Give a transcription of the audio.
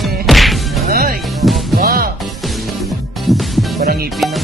Ay, ginoo ko. Parang ngipin ng